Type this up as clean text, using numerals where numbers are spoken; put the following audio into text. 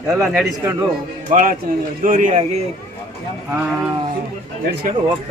ಎಲ್ಲ ನಡೆಸ್ಕೊಂಡು ಭಾಳ ಅದ್ದೂರಿಯಾಗಿ ನಡೆಸ್ಕೊಂಡು ಹೋಗ್ತಾರೆ.